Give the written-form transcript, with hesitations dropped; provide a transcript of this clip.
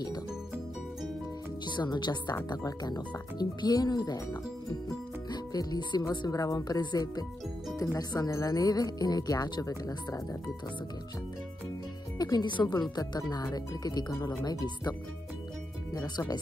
Ci sono già stata qualche anno fa, in pieno inverno. Bellissimo, sembrava un presepe, tutto immerso nella neve e nel ghiaccio perché la strada era piuttosto ghiacciata. E quindi sono voluta tornare perché dico non l'ho mai visto nella sua veste.